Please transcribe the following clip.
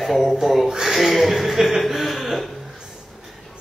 Four four.